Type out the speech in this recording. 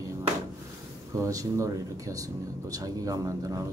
행하여 그 진노를 일으켰으며 또 자기가 만든.